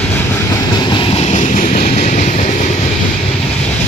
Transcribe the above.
(no speech)